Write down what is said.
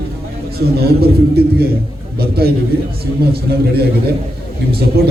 So November 15ಗೆ ಬರ್ತಾ ಇದ್ದೀವಿ. Cinema ಚೆನ್ನಾಗಿ ರೆಡಿ ಆಗಿದೆ. ನಿಮ್ಮ ಸಪೋರ್ಟ್.